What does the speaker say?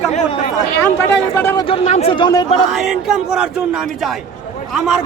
এখন বেটা এই বেটার জন্য নামছে যখন এই বেটা ইনকাম করার জন্য আমি চাই আমার।